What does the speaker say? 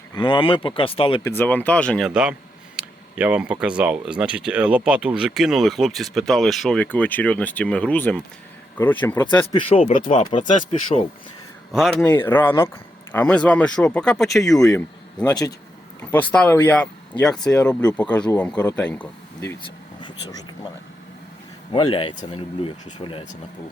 Ну, а ми поки стали під завантаження, да? Я вам показав. Значить, лопату вже кинули, хлопці спитали, що в якій очередності ми грузимо. Коротше, процес пішов, братва, процес пішов. Гарний ранок. А ми з вами що, поки почаюємо. Значить, поставив я, як це я роблю, покажу вам коротенько. Дивіться, що це вже тут в мене валяється, не люблю, як щось валяється на полу.